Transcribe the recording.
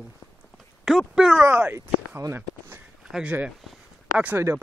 Copyright! Ale ne. Takže, ak sa video